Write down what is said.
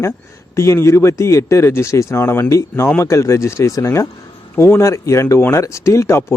TN 28 ரெஜிஸ்ட்ரேஷனான வண்டி, Namakkal ரெஜிஸ்ட்ரேஷனுங்க. Owner 2 owner, steel top.